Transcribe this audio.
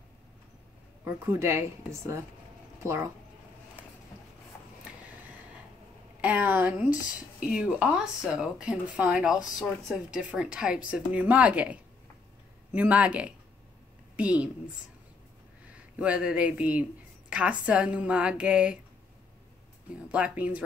Or kude is the plural. And you also can find all sorts of different types of numage beans, whether they be kasa numage, you know, black beans,